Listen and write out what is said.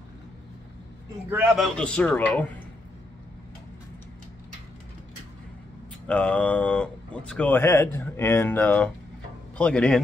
Grab out the servo. Let's go ahead and plug it in.